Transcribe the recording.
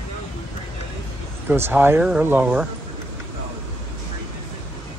Goes higher or lower.